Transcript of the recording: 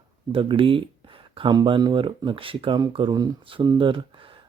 दगडी खांबांवर नक्षीकाम करून सुंदर.